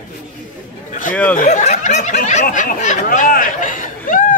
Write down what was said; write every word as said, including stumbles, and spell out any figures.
Killed it. All right.